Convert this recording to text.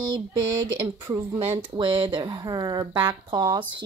Big improvement with her back paws.